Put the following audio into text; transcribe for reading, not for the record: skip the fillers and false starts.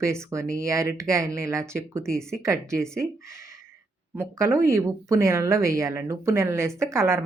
వేసుకొని ఈ అరటికాయలని ఇలా చెక్కు తీసి కట్ చేసి ముక్కలు ఈ ఉప్పు నీళ్ళల్లో వేయాలండి. ఉప్పు నీళ్ళలో వేస్తే కలర్.